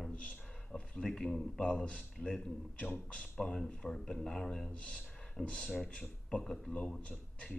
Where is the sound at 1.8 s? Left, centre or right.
Left.